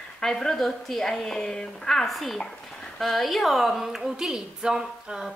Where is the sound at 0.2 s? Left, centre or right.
Centre.